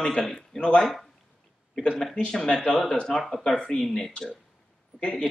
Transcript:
You know why? Because magnesium metal does not occur free in nature. Okay,